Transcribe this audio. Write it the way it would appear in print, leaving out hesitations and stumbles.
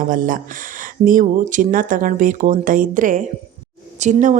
ನೀವು ಚಿನ್ನ ತಗೊಳ್ಬೇಕು ಅಂತ ಇದ್ದರೆ ಚಿನ್ನವನ್ನು.